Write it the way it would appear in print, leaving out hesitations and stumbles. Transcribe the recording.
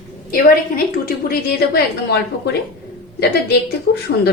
এবার এখানে টুটি ফুটি দিয়ে দেবো একদম অল্প করে, যাতে দেখতে খুব সুন্দর।